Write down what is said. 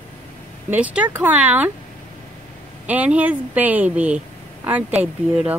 Mr. Clown and his baby. Aren't they beautiful?